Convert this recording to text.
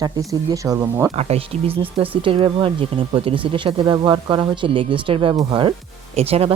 4টি সিট দিয়ে সর্বমোট 28টি বিজনেস ক্লাস সিটের ব্যবহার, যেখানে প্রতিটি সিটের সাথে ব্যবহার করা হয়েছে লেগ রেস্টের ব্যবহার। এছাড়া।